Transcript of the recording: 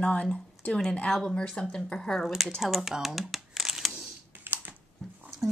On doing an album or something for her with the telephone.